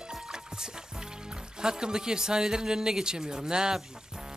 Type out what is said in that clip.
Hakkımdaki efsanelerin önüne geçemiyorum. Ne yapayım?